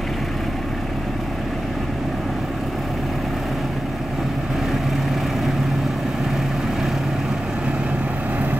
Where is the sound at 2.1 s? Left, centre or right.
Centre.